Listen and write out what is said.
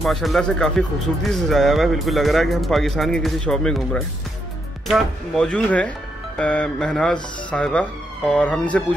माशाल्लाह से काफ़ी खूबसूरती से सजाया हुआ है, बिल्कुल लग रहा है कि हम पाकिस्तान के किसी शॉप में घूम रहे हैं। साथ मौजूद हैं महनाज साहिबा और हम इनसे पूछ।